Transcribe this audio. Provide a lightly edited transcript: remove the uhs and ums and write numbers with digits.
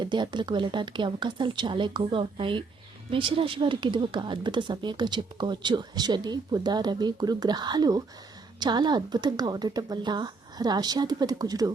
తీర్థయాత్రలకు వెళ్ళడానికి అవకాశాలు చాలా ఎక్కువగా ఉన్నాయి. మేషరాశి వారికి ఇది ఒక అద్భుత సమయంగా చెప్పుకోవచ్చు. శని, బుధ, రవి, గురు గ్రహాలు చాలా అద్భుతంగా ఉండటం వలన రాశ్యాధిపతి కుజుడు.